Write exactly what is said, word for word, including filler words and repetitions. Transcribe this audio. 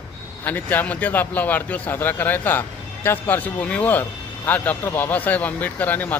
आणि त्यामध्येच आपला वाढदिवस साजरा करायचा. त्याच पार्श्वभूमीवर आज डॉक्टर बाबासाहेब आंबेडकर आणि.